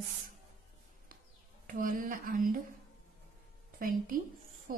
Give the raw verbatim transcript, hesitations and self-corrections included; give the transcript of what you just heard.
Twelve and twenty four.